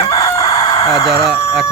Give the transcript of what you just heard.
যারা এখন।